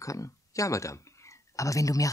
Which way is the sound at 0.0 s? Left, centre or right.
Left.